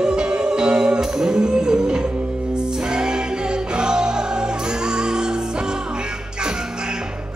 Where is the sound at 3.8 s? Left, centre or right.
Centre.